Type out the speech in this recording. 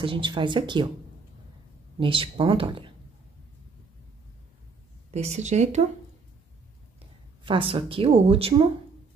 A gente faz aqui, ó. Neste ponto, olha. Desse jeito. Faço aqui o último.